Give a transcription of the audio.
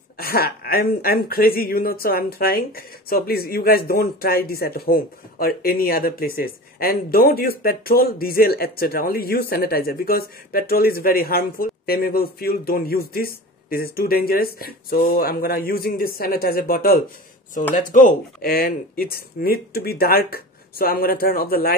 I'm crazy, you know, so I'm trying. So please, you guys don't try this at home or any other places. And don't use petrol, diesel, etc. Only use sanitizer because petrol is very harmful. Flammable fuel, don't use this. This is too dangerous. So I'm gonna using this sanitizer bottle. So let's go. And it need to be dark. So I'm gonna turn off the light.